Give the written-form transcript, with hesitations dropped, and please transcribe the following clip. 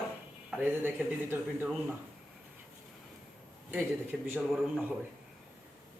আর এই যে দেখেন ডিজিটাল প্রিন্টের উন্না, এই যে দেখেন বিশাল বড় উন্না হবে।